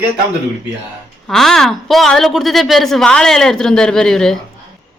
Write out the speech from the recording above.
தாம்பு குடிப்பியா? ஆ போ, அதில் கொடுத்ததே பெருசு. வாழை இலை எடுத்துட்டு வந்தாரு பேர் இவரு.